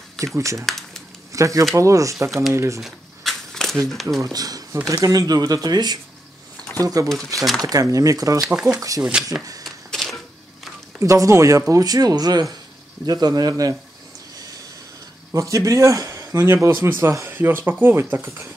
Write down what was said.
Текучая. Как ее положишь, так она и лежит. Вот. Вот рекомендую вот эту вещь. Ссылка будет в описании. Такая у меня микрораспаковка сегодня. Давно я получил, уже где-то, наверное, в октябре. Но не было смысла ее распаковывать, так как